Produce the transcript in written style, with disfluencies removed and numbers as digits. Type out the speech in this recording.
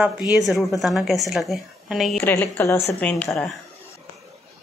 आप ये ज़रूर बताना कैसे लगे। मैंने ये एक्रेलिक कलर से पेंट करा है।